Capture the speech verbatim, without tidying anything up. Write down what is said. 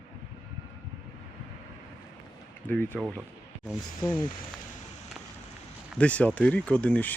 Дивіться огляд. Сценік. Десятий рік, один і шість.